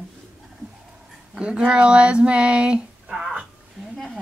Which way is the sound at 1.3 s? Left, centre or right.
Centre.